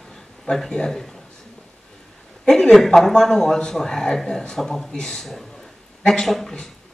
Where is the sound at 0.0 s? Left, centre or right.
Centre.